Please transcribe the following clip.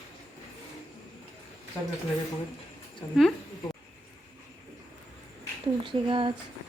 হুম? তুলসী গাছ।